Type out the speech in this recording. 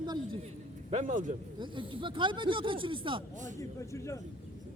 Yiyecek. Ben mi alacağım? Kaybediyor kaçırırsa. Akif kaçıracağım.